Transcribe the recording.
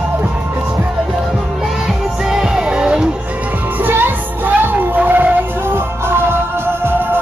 'Cause girl, you're amazing, just the way you are.